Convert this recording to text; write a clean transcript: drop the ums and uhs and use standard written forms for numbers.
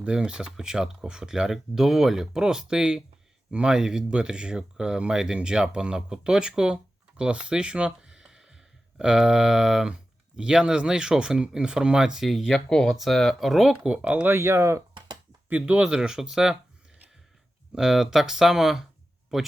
Дивимося спочатку футлярик. Доволі простий, має відбиточок Made in Japan на куточку. Класично. Я не знайшов інформації, якого це року, але я підозрюю, що це так само.